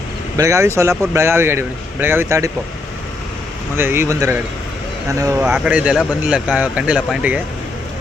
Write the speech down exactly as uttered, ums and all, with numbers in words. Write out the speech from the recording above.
ಬೆಳಗಾವಿ ಸೋಲಾಪುರ್ ಬೆಳಗಾವಿ ಗಾಡಿ ನೋಡಿ, Belagavi third depot. ಮುಂದೆ ಈಗ ಬಂದಿರೋ ಗಾಡಿ. ನಾನು ಆ ಕಡೆ ಇದ್ದೆಲ್ಲ, ಬಂದಿಲ್ಲ, ಕಂಡಿಲ್ಲ ಪಾಯಿಂಟಿಗೆ.